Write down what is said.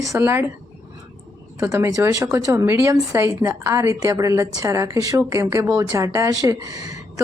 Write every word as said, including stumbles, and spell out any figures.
Salad. તો તમે જોઈ શકો છો, મીડિયમ સાઇઝના આ રીતે આપણે લચ્છા રાખીશું, કેમ કે બહુ જાડા હશે.